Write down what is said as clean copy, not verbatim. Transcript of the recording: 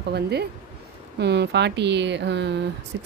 அப்போ வந்து 46.